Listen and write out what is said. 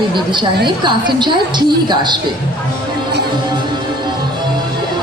বিবি সাহেব, কাসেম সাহেব ঠিক আসবে।